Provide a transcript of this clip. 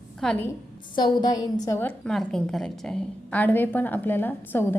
खाली 14 इंचावर मार्किंग करायचे आहे. आडवे पण आपल्याला 14.